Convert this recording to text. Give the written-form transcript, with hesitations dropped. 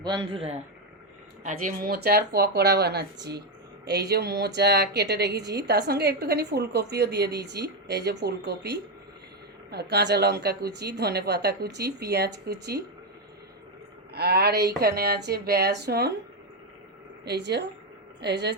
বন্ধুরা, আজ এই মোচার পকোড়া বানাচ্ছি। এই যে মোচা কেটে রেখেছি, তার সঙ্গে একটুখানি ফুলকপিও দিয়ে দিয়েছি। এই যে ফুলকপি, আর কাঁচা লঙ্কা কুচি, ধনে পাতা কুচি, পেঁয়াজ কুচি, আর এইখানে আছে বেসন। এই যে।